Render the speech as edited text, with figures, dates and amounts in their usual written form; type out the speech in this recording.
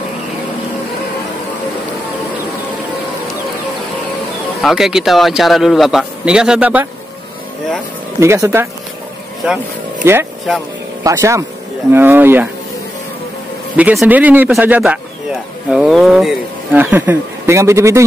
Oke, kita wawancara dulu Bapak. Niga seta, Pak? Ya. Niga seta? Syam. Ya? Syam. Pak Syam. Iya. Oh iya. Bikin sendiri nih pesajata? Iya. Oh. Sendiri. Dengan pintu-pintunya.